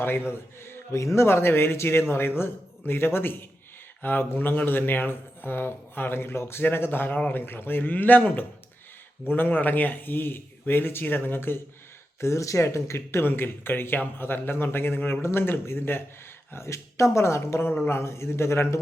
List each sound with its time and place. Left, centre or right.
0.0 s a man's voice: left
9.2 s a man's voice: left
12.2 s speech: left
13.2 s a man's voice: left